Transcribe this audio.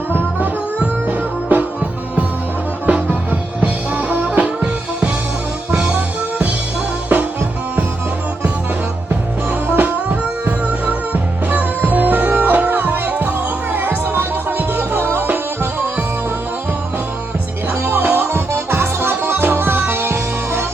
Alright, come over. Samahan niyo kami dito. Sige lang po. Taas ang ating mga kamay.